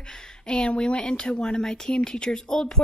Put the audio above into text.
And we went into one of my team teacher's old